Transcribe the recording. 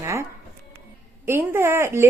இந்த